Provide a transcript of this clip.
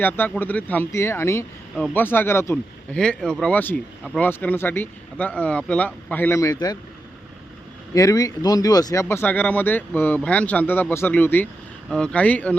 आता कुठेतरी थांबती आहे आणि बस आगारातून हे प्रवासी प्रवास करण्यासाठी आता आपल्याला पाहायला मिळत आहेत. एरवी 2 दिवस या बस आगारामध्ये भयान शांतता पसरली होती. काही.